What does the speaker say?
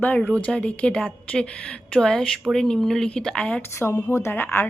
রোজা রেখে রাত্রে ত্রয়াস পড়ে নিম্নলিখিত আয়াতসমূহ দ্বারা।